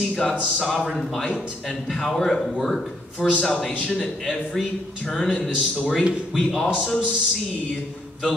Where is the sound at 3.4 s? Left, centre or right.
Centre.